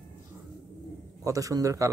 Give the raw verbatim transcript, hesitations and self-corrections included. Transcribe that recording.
কত সুন্দর কালার।